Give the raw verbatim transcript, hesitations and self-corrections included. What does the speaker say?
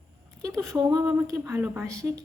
কিন্তু সৌমাভ আমাকে ভালোবাসে কি?